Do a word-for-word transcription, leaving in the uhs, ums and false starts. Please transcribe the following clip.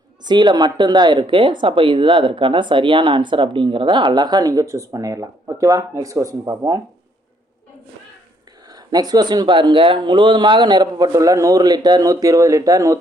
சியில் மட்டும்தான் இருக்குது. ஸோ அப்போ இதுதான் அதற்கான சரியான ஆன்சர் அப்படிங்கிறத அழகாக நீங்கள் சூஸ் பண்ணிடலாம். ஓகேவா? நெக்ஸ்ட் கொஸ்டின் பார்ப்போம். நெக்ஸ்ட் கொஸ்டின் பாருங்கள். முழுவதுமாக நிரப்பப்பட்டுள்ள நூறு லிட்டர், நூற்றி இருபது லிட்டர், நூற்றி.